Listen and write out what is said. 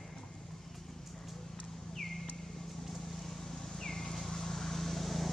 (no speech)